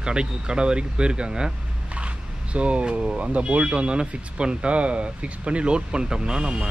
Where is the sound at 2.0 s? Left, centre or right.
Right.